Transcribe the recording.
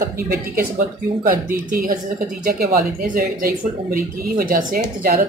अपनी बेटी के सुपुर्द क्यों कर दी थी? हज़रत खदीजा के वालिद ने ज़ईफ़ुल उम्री की वजह से तिजारत।